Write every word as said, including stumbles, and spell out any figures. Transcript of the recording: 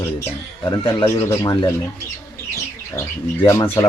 देत आम्ही, कारण त्यांना विरोधक मानलेला नाही. अं, ज्या माणसाला.